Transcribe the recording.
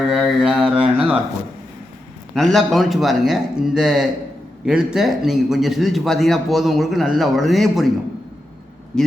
வரப்போகுது. நல்லா கவனித்து பாருங்கள். இந்த எழுத்தை நீங்கள் கொஞ்சம் சிந்திச்சு பார்த்தீங்கன்னா போதும், உங்களுக்கு நல்லா உடனே புரியும்.